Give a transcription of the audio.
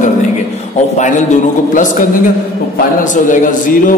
कर देंगे और फाइनल दोनों को प्लस कर देंगे तो फाइनल आंसर हो जाएगा 0।